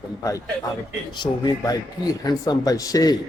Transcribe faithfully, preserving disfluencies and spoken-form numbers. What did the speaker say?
ভাই। আর সৌভিক ভাই কি হ্যান্ডসাম ভাই, সেই।